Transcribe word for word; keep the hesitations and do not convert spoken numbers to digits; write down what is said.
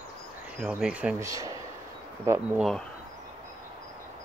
You know, make things a bit more.